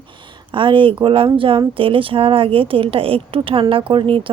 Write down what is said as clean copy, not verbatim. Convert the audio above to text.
আর এই গোলাপ জাম তেলে ছাড়ার আগে তেলটা একটু ঠান্ডা করে নিতে।